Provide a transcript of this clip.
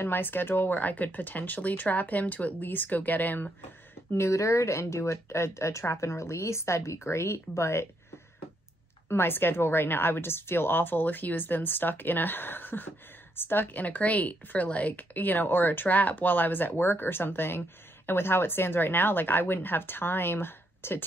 In my schedule where I could potentially trap him to at least go get him neutered and do a trap and release, that'd be great. But my schedule right now, I would just feel awful if he was then stuck in a crate for like, you know, or a trap while I was at work or something. And with how it stands right now, like I wouldn't have time to